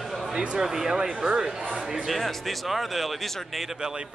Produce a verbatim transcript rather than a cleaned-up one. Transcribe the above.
These are the L A birds. These are Yes, these are the L A. These are native L A.